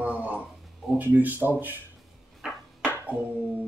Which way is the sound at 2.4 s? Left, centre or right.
Centre.